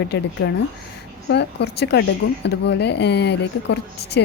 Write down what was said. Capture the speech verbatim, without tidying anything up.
എടുക്കുകയാണ്. അപ്പോൾ കുറച്ച് കടുകും അതുപോലെ അതിലേക്ക് കുറച്ച്.